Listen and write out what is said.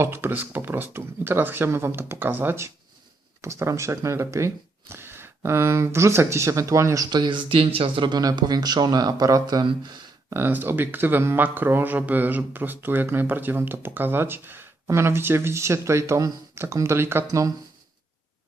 Odprysk po prostu. I teraz chciałbym Wam to pokazać. Postaram się jak najlepiej. Wrzucę gdzieś ewentualnie już tutaj zdjęcia zrobione, powiększone aparatem z obiektywem makro, żeby po prostu jak najbardziej Wam to pokazać. A mianowicie widzicie tutaj tą taką delikatną